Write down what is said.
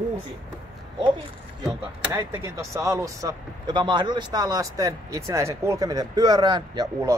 Uusi ovi, jonka näittekin tuossa alussa, joka mahdollistaa lasten itsenäisen kulkemisen pyörään ja ulos.